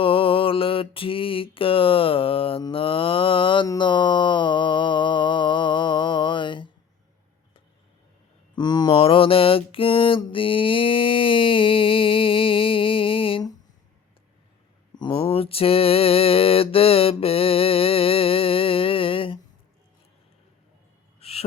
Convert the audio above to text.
ঠিকানা নয়। মরণ একদিন মুছে দেবে।